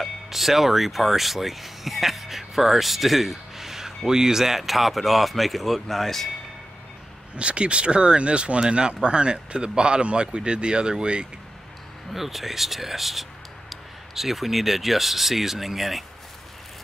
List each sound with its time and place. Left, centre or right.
0.0 s speech: centre
7.3 s speech: right
12.1 s speech: centre